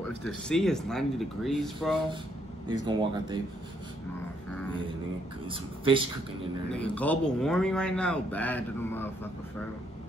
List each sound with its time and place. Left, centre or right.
0.2 s a man's voice: centre
2.7 s speech: centre
5.5 s speech: centre
6.7 s a man's voice: centre